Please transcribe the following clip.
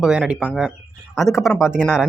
ரொம்பவே நடிப்பாங்க. அதுக்கப்புறம் பார்த்தீங்கன்னா.